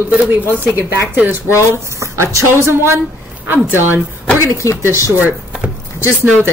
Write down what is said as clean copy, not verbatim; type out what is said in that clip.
Literally wants to get back to this world, a chosen one. I'm done. We're going to keep this short. Just know that.